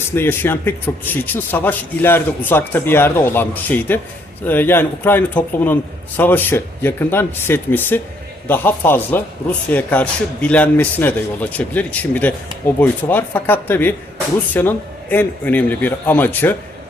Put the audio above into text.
Yaşayan pek çok kişi için savaş ileride, uzakta bir yerde olan bir şeydi. Yani Ukrayna toplumunun savaşı yakından hissetmesi daha fazla Rusya'ya karşı bilenmesine de yol açabilir. İşin bir de o boyutu var. Fakat tabii Rusya'nın en önemli bir amacı